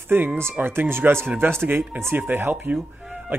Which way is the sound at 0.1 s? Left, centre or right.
Right.